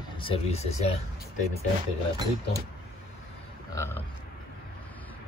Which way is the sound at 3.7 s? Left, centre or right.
Centre.